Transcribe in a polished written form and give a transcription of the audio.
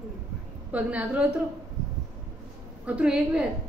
पग ने अतरो अतरो अतरो एक वे।